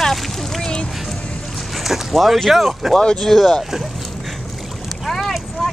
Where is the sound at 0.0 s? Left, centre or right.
Centre.